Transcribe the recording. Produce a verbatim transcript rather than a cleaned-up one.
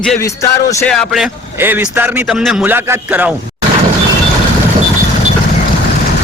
જે વિસ્તારો છે આપણે એ વિસ્તારની તમને મુલાકાત કરાવું.